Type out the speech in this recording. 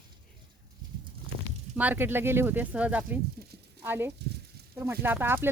मार्केटला गेले होते, सहज आपली आले, तर म्हटलं आता आपल्या.